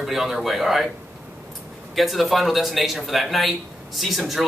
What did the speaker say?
Everybody on their way. All right. Get to the final destination for that night, see some drill.